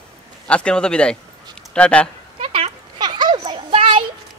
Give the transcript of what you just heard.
আজকের মতো বিদায়, tata. Tata, bye.